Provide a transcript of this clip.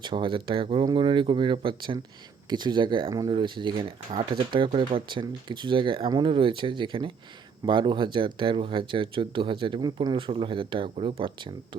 6,000 টাকা করে অঙ্গনওয়াড়ি কর্মীরা পাচ্ছেন। কিছু জায়গায় এমনও রয়েছে যেখানে 8,000 টাকা করে পাচ্ছেন। কিছু জায়গায় এমনও রয়েছে যেখানে 12,000, 13,000, 14,000 এবং 15-16 হাজার টাকা করেও পাচ্ছেন। তো।